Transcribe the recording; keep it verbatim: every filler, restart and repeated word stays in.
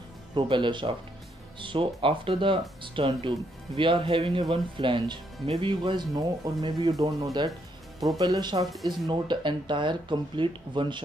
propeller shaft. So after the stern tube we are having a one flange. Maybe you guys know or maybe you don't know that propeller shaft is not entire complete one shaft.